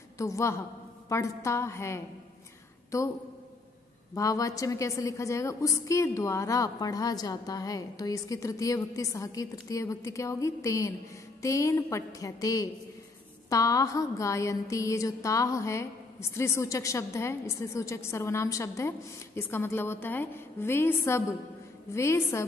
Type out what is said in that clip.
तो वह पढ़ता है, तो भाववाच्य में कैसे लिखा जाएगा? उसके द्वारा पढ़ा जाता है। तो इसकी तृतीय विभक्ति, सह की तृतीय विभक्ति क्या होगी? तेन, तेन पठ्यते। ताह गायन्ति, ये जो ताह है स्त्री सूचक शब्द है, स्त्री सूचक सर्वनाम शब्द है, इसका मतलब होता है वे सब, वे सब।